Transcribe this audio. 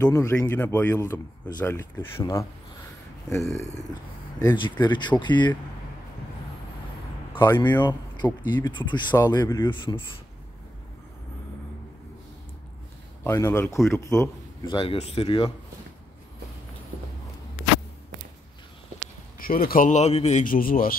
Gidonun rengine bayıldım. Özellikle şuna. Elcikleri çok iyi. Kaymıyor. Çok iyi bir tutuş sağlayabiliyorsunuz. Aynaları kuyruklu. Güzel gösteriyor. Şöyle kallavi bir egzozu var.